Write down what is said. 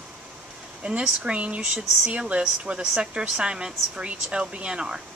In this screen, you should see a list where the sector assignments for each LBN are.